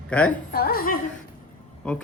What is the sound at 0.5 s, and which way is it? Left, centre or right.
Speech, left.